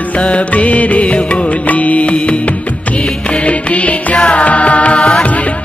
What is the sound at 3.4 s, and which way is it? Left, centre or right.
Music, left.